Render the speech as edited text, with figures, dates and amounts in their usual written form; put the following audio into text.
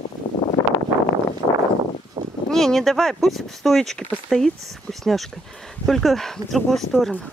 Не, не давай, пусть в стоечке постоит с вкусняшкой. Только в другую сторону.